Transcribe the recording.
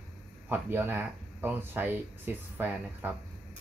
พอร์ตเดียวนะฮะต้องใช้ sys fan นะครับ